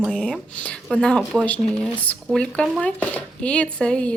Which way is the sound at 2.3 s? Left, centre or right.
Centre.